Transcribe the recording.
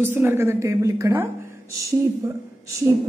చూస్తున్నారు కదా టేబుల్ ఇక్కడ షీప్.